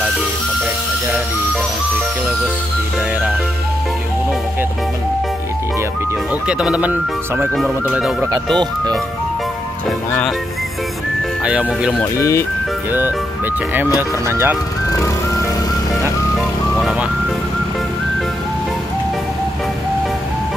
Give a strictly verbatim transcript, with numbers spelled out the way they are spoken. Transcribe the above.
Lagi sobrek aja di Jalan Kerikil ya bos, di daerah Gunung. Oke teman-teman, ini dia video. Oke teman-teman, assalamualaikum warahmatullahi wabarakatuh. Yo, karena ayah mobil moli, yo B C M ya, karena nanjak. Nah, mau nama.